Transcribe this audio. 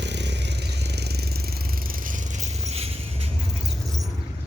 (no speech)